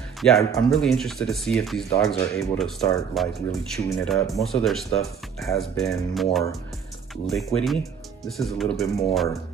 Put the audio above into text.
Yeah, I'm really interested to see if these dogs are able to start like really chewing it up. Most of their stuff has been more liquidy. This is a little bit more.